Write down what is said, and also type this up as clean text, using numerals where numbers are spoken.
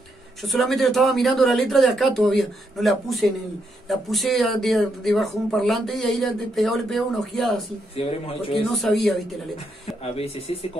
Yo solamente estaba mirando la letra de acá todavía, no la puse en el, la puse debajo de un parlante y ahí le pegaba una ojeada así. Sí, habremos hecho eso. porque No sabía, viste, la letra. A veces ese.